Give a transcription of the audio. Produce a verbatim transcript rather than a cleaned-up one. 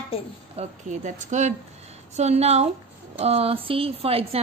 Apple. Okay, that's good. So now, uh, see, for example.